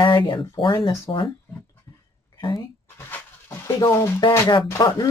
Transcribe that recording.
And 4 in this one. Okay. A big old bag of buttons.